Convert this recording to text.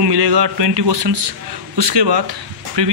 मिलेगा 20 क्वेश्चंस। उसके बाद।